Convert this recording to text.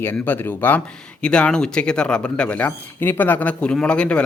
80 രൂപ. ഇതാണ് ഉച്ചയ്ക്കത്തെ റബ്ബറിന്റെ വില. ഇനിയിപ്പോൾ നടക്കുന്ന കുരുമുളകിന്റെ വില.